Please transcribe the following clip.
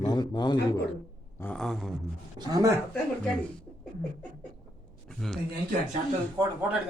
മാമൻ ഇത് ആ ആ ആ. എനിക്ക് ഷർട്ട് ഫോട്ടോ.